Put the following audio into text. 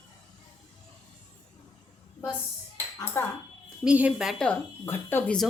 बस, आता मी हे बॅटर घट्ट भिजवून.